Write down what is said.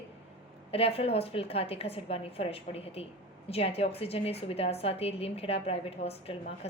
Referral hospital ખાતે ખસેડવાની ફરજ પડી હતી, જ્યાંથી ઓક્સિજનની સુવિધા સાથે લીમખેડા પ્રાઇવેટ હોસ્પિટલમાં.